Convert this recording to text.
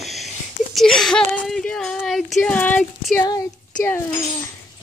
Ja, ja, ja, ja, ja.